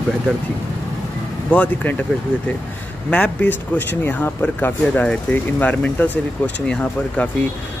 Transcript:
बेहतर थी। बहुत ही करंट अफेयर्स हुए थे। Map based question यहाँ पर काफ़ी ज़्यादा आए थे। इन्वायरमेंटल से भी क्वेश्चन यहाँ पर काफ़ी।